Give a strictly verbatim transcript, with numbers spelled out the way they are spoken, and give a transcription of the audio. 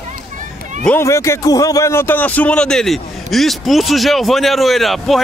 Vamos ver o que, é que o Ram vai anotar na súmula dele. Expulso Giovanni Aroeira. Por